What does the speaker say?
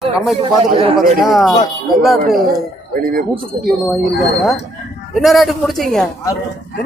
நம்ம இப்போ பார்த்துட்டு இருக்கிற பார்த்தீங்கன்னா வெள்ளாட்டு மூட்டுக்குட்டி ஒன்று வாங்கியிருக்காங்க. என்ன ரேட்டுக்கு முடிச்சீங்க?